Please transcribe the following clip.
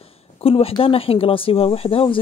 كل وحده راح نقلاصيوها وحدها.